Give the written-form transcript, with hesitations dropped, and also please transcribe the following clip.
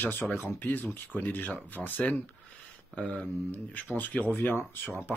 Sur la grande piste, donc il connaît déjà Vincennes. Je pense qu'il revient sur un parcours.